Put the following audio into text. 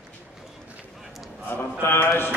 Avantage.